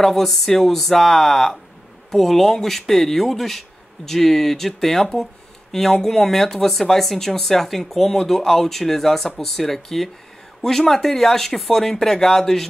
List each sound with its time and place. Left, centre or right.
0.0 s speech: centre